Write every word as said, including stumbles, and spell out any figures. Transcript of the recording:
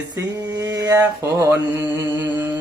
เสียคน